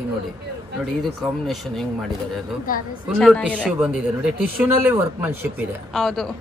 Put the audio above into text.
ನೋಡಿ ನೋಡಿ, ಇದು ಕಾಂಬಿನೇಷನ್ ಹೆಂಗ್ ಮಾಡಿದ್ದಾರೆ. ಅದು ಫುಲ್ ಟಿಶ್ಯೂ ಬಂದಿದೆ ನೋಡಿ, ಟಿಶ್ಯೂನಲ್ಲಿ ವರ್ಕ್ಮನ್ಶಿಪ್ ಇದೆ. ಹೌದು.